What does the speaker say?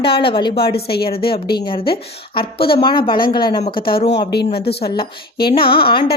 ஆண்டாளை வழிபாடு செய்கிறது அப்படிங்கிறது அற்புதமான பலங்களை நமக்கு தரும் அப்படின்னு வந்து சொல்லலாம். ஏன்னா ஆண்டாள்.